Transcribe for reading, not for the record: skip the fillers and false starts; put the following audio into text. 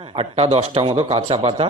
8টা 10টা মতো কাঁচা পাতা।